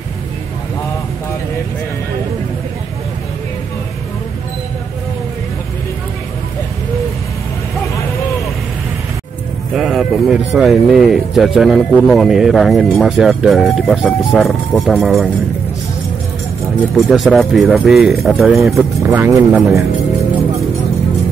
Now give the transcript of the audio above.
Nah, pemirsa, ini jajanan kuno nih, rangin masih ada di pasar besar Kota Malang. Nah, nyebutnya serabi, tapi ada yang nyebut rangin namanya.